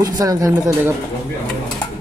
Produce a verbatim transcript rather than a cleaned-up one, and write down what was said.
오십사 년 살면서 내가.